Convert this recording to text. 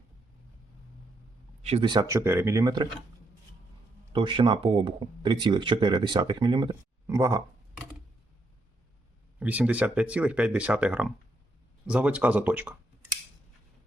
64 мм. Товщина по обуху 3,4 мм. Вага 85,5 грам. Заводська заточка.